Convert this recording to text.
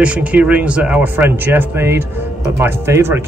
Key rings that our friend Jeff made, but my favorite